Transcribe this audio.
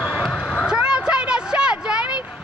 Turn around, take that shot, Jamie.